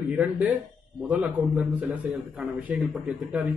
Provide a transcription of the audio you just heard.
2 முதல் அக்கௌண்ட்ல இருந்து செலவு செய்யறதுக்கான விஷயங்கள் பற்றிய திட்ட.